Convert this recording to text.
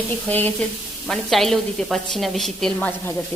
ঠিক হয়ে গেছে, মানে চাইলেও দিতে পারছি না বেশি তেল মাছ ভাজাতে।